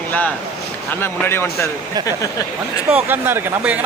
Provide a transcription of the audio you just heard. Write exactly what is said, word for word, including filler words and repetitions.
அண்ணன் முன்னாடியே வந்துட்டாரு. வந்து சும்மா உட்காந்து தான் இருக்கேன். நம்ம எங்க.